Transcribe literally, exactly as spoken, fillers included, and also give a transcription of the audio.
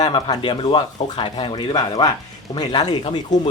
ได้มาพันเดียวไม่รู้ว่าเขาขายแพงกว่านี้หรือเปล่าแต่ว่าผมเห็นร้านอื่นเขามีคู่มือ